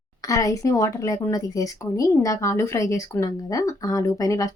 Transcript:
ఆ రైస్ని వాటర్ లేకుండా తీసేసుకొని ఇందాక ఆలు ఫ్రై చేసుకున్నాం కదా, ఆ ఆలు పైన ఇలా.